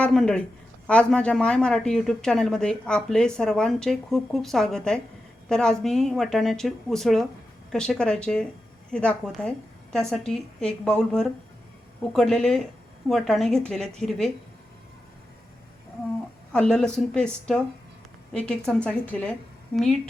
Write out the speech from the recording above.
मंडळी, आज माझ्या माय मराठी यूट्यूब चॅनलमध्ये आपले सर्वांचे खूप खूप स्वागत आहे. तर आज मी वाटाण्याचे उसळं कसे करायचे हे दाखवत आहे. त्यासाठी एक बाऊलभर उकडलेले वाटाणे घेतलेले आहेत हिरवे, आलं लसूण पेस्ट एक एक चमचा घेतलेले आहे, मीठ.